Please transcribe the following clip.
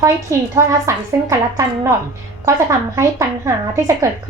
ถ้อยทีถ้อยอาศัยซึ่งกันและกันหน่อย ก็จะทำให้ปัญหาที่จะเกิด